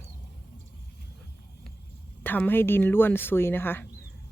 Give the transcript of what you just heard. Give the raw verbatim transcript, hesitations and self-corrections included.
ทำให้ดินร่วนซุยนะคะ